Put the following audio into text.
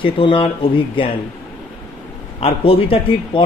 চেতনার অভিজ্ঞান। আর কবিতাটির